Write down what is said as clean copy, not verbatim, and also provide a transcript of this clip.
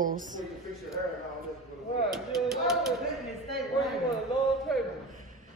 Right, you don't like that? Goodness, they Where you want a long table?